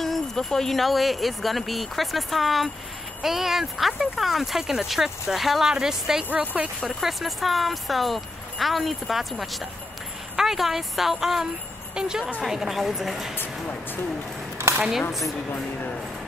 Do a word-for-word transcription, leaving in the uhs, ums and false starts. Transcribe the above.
Before you know it, it's gonna be Christmas time. And I think I'm taking a trip the hell out of this state real quick for the Christmas time, so I don't need to buy too much stuff. All right, guys, so um, enjoy. I'm probably gonna hold it. I'm like two. Onions? I don't think we're gonna need a.